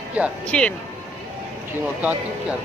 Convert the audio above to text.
Yer. Çin. Çin otantik yer.